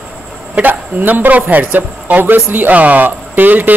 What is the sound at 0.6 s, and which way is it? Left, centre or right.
Speech, right.